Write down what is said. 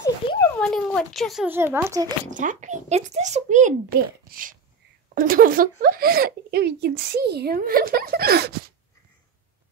If you were wondering what Jess was about to attack me, it's this weird bitch. If you can see him.